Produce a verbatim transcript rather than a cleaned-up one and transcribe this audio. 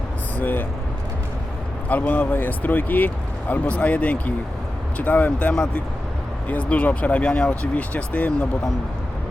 Z albo nowej S trójki, albo z A jeden. Czytałem temat, jest dużo przerabiania oczywiście z tym, no bo tam.